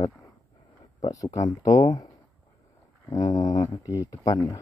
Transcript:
Pak Sukamto di depan ya.